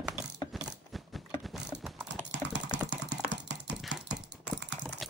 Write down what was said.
(no speech)